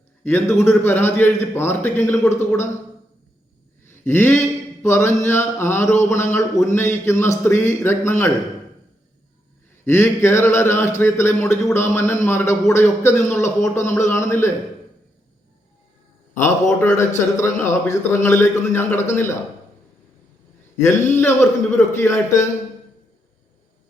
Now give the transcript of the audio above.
എന്തുകൊണ്ടൊരു പരാതി എഴുതി പാർട്ടിക്കെങ്കിലും കൊടുത്തുകൂടാ? ഈ പറഞ്ഞ ആരോപണങ്ങൾ ഉന്നയിക്കുന്ന സ്ത്രീ രത്നങ്ങൾ ഈ കേരള രാഷ്ട്രീയത്തിലെ മുടിചൂടാ മന്നന്മാരുടെ കൂടെയൊക്കെ നിന്നുള്ള ഫോട്ടോ നമ്മൾ കാണുന്നില്ലേ? ആ ഫോട്ടോയുടെ ചരിത്രങ്ങൾ, ആ വിചിത്രങ്ങളിലേക്കൊന്നും ഞാൻ കടക്കുന്നില്ല. എല്ലാവർക്കും ഇവരൊക്കെയായിട്ട്